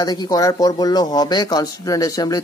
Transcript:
দেখি করার পর বললো হবে, কনস্টিটিউয়েন্ট অ্যাসেম্বলি।